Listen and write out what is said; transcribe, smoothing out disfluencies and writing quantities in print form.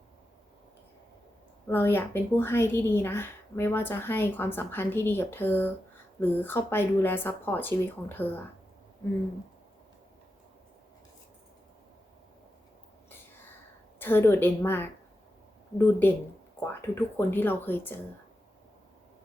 เราอยากเป็นผู้ให้ที่ดีนะ ไม่ว่าจะให้ความสัมพันธ์ที่ดีกับเธอ หรือเข้าไปดูแล support ชีวิตของเธอ เธอโดดเด่นมาก ดูเด่นกว่าทุกๆคนที่เราเคยเจอ